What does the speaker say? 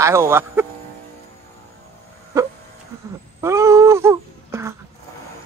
还好吧？